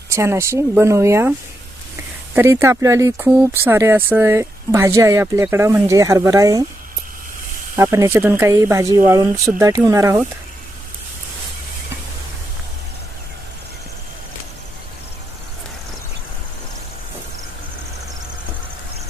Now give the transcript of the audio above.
छान अशी बनवूया. तर इथं आपल्याला खूप सारे असं भाजी आहे आपल्याकडं, म्हणजे हरभरा आहे. आपण याच्यातून काही भाजी वाळून सुद्धा ठेवणार आहोत.